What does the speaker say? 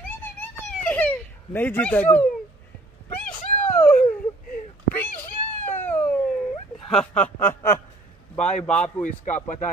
नहीं जीता तू। भाई बापू इसका पता।